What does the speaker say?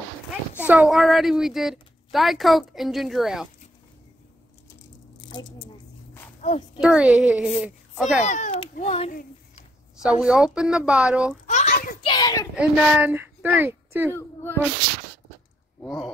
So already we did Diet Coke and ginger ale. Oh, 3. Okay. 2, 1. So we open the bottle. Oh, I'm scared. And then 3, 2, 1. Whoa.